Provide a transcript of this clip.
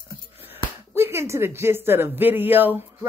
We get into the gist of the video.